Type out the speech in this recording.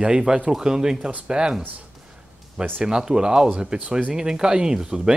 E aí vai trocando entre as pernas. Vai ser natural as repetições irem caindo, tudo bem?